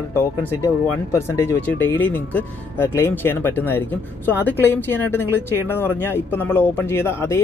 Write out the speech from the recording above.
ടോക്കൺസിൻ്റെ ഒരു 1% വെച്ച് ഡെയിലി നിങ്ങൾക്ക് ക്ലെയിം ചെയ്യാൻ പറ്റുന്നതായിരിക്കും. സോ അത് ക്ലെയിം ചെയ്യാനായിട്ട് നിങ്ങൾ ചെയ്യേണ്ടതെന്ന് പറഞ്ഞാൽ ഇപ്പോൾ നമ്മൾ ഓപ്പൺ ചെയ്ത അതേ